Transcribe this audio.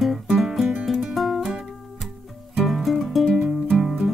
(no speech)